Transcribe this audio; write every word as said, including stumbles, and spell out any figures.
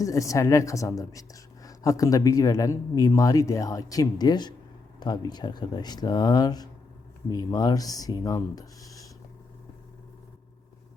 Eserler kazandırmıştır. Hakkında bilgi verilen mimari deha kimdir? Tabii ki arkadaşlar, Mimar Sinan'dır.